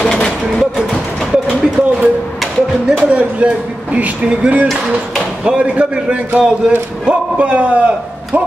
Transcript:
İstiyorum. Bakın, bakın bir kaldı. Bakın ne kadar güzel pişti, görüyorsunuz. Harika bir renk aldı. Hoppa! Hop!